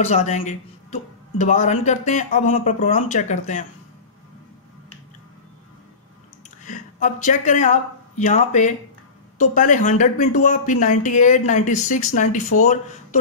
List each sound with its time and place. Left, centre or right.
0.0 s speech: centre
6.6 s speech: left